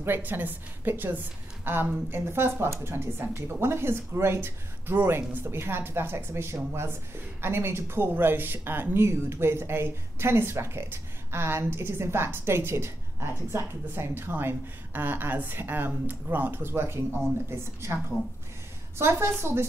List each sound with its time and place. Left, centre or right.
0.0 s a woman's voice: right
18.9 s a woman's voice: right